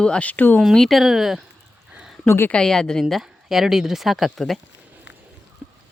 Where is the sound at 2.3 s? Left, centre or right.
Left.